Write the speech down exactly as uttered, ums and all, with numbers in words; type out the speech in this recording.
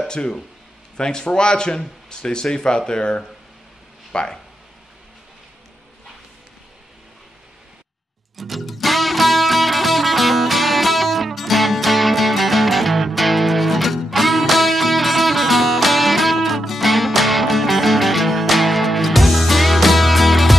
Too. Thanks for watching. Stay safe out there. Bye.